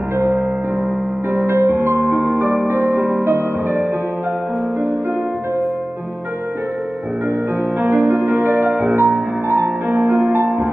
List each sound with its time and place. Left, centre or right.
1.3 s music: right
7.8 s music: right